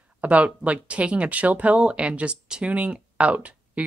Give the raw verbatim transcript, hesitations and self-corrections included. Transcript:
about like taking a chill pill and just tuning out.